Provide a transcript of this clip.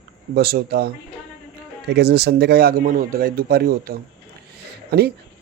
बसवता. काही काही जण संध्याकाळी आगमन होतं, काही दुपारी होतं. आणि.